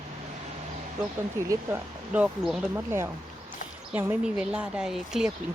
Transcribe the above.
ปลูกต้นทิวลิปก็ดอกหลวงไปหมดแล้ว ยังไม่มีเวลาได้เคลียร์พื้น